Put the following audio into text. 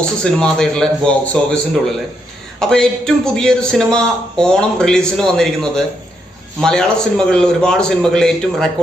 Cinema തിയേറ്ററിലെ box ഓഫീസിന്റെ ഉള്ളിൽ. അപ്പോൾ ഏറ്റവും പുതിയൊരു സിനിമ ഓണം റിലീസിന് വന്നിരിക്കുന്നത് മലയാള സിനിമകളിൽ ഒരുപാട് സിനിമകളിൽ ഏറ്റവും റെക്കോർഡ്.